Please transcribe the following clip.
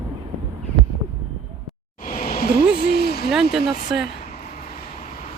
Друзі, гляньте на це.